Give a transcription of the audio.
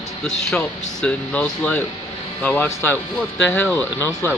The shops, and I was like, my wife's like, what the hell? And I was like,